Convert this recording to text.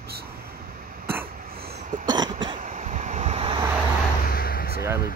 See, I live